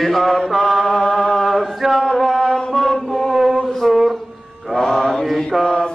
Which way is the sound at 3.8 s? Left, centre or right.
Centre.